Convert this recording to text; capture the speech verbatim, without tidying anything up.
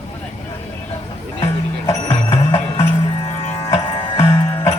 (no speech)